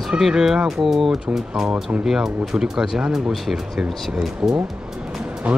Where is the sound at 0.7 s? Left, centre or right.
Centre.